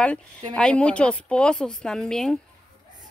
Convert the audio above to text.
Hay muchos pozos también.